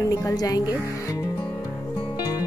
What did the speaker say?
निकल जाएंगे।